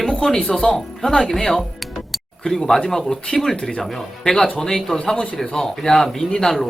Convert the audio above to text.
리모컨이 있어서 편하긴 해요. 그리고 마지막으로 팁을 드리자면, 제가 전에 있던 사무실에서 그냥 미니난로.